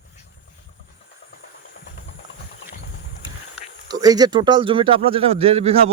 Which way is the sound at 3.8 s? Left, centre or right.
Centre.